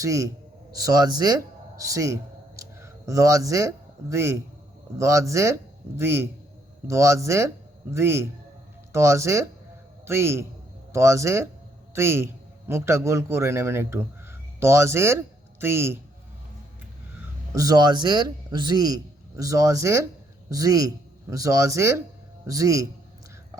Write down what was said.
C, সজের C, দজের দি, দজের দি, দজের দি, তজের তি, তজের তি। মুখটা গোল করে নেবেন একটু। তজের তি, জজের জি, জজের জি, জজের জি।